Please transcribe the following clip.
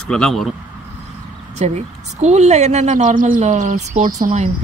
தான் வரும். சரி, ஸ்கூலில் என்னென்ன நார்மல் ஸ்போர்ட்ஸ் எல்லாம்?